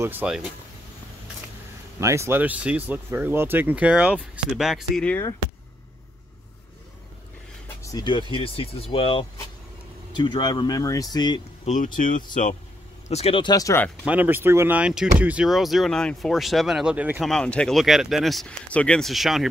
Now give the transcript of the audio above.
Looks like. Nice leather seats, look very well taken care of. See the back seat here. See, you do have heated seats as well. Two driver memory seat, Bluetooth. So let's get a test drive. My number is 319-220-0947. I'd love to have you come out and take a look at it, Dennis. So again, this is Sean here.